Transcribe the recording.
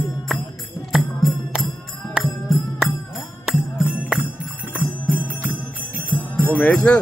Umesh.